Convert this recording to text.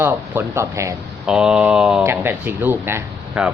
ผลตอบแทน อ๋อ จากแบต4ลูกนะ ครับ